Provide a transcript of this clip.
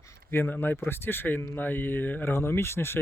Він найпростіший, найергономічніший.